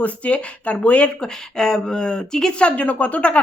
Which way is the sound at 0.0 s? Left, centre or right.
Left.